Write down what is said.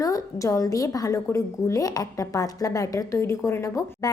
জল দিয়ে ভালো করে গুলে একটা পাতলা ব্যাটার তৈরি করে নেব।